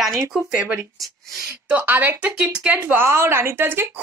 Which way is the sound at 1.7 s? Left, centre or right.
Right.